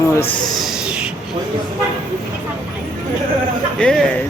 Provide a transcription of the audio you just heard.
Yes.